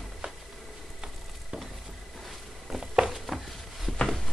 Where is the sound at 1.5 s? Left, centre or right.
Right.